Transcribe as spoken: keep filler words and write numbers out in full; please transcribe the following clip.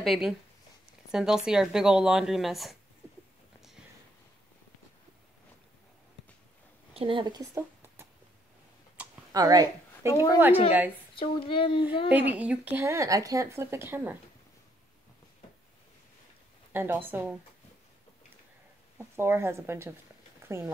Baby. Then they'll see our big old laundry mess. Can I have a kiss though? All right. Thank you for watching, guys. Show them that. Baby, you can't. I can't flip the camera. And also, the floor has a bunch of clean